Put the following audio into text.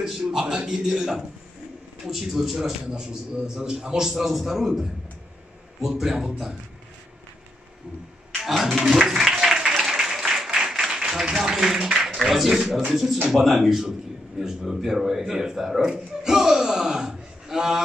Учитывая вчерашнюю нашу задачу, а может, сразу вторую прям? Вот прям вот так. А? Тогда мы... Разрешите банальные шутки между первой и второй? Ха!